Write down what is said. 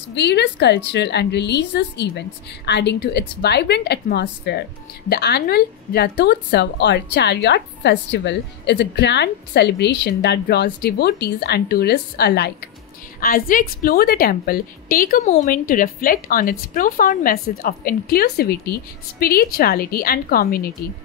Various cultural and religious events, adding to its vibrant atmosphere. The annual Rathotsav or Chariot Festival is a grand celebration that draws devotees and tourists alike. As you explore the temple, take a moment to reflect on its profound message of inclusivity, spirituality, and community.